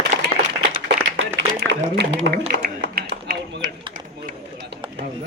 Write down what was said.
ಯಾರು ಮಗು? ಹೌದಾ?